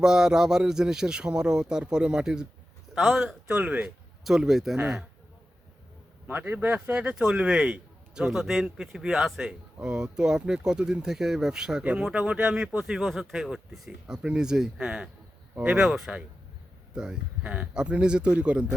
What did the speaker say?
বা রাবারের জিনিসের সমারোহ, তারপরে মাটির তাও চলবে। চলবেই, তাই না? হ্যাঁ, মাটির ব্যবসা এটা চলবেই যতদিন পৃথিবী আছে। ও, তো আপনি কতদিন থেকে এই ব্যবসা করেন? মোটামুটি আমি 25 বছর থেকে করতেছি। আপনি নিজেই? হ্যাঁ, এই ব্যবসায়। তাই? হ্যাঁ। আপনি নিজে তৈরি করেন, তাই?